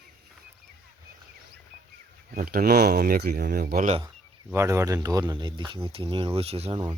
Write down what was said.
એટલે ન મેકલી અમે ભલે વાડે વાડે ઢોરને નહીં દીધી, નીણ ઓછી છાણવાનું.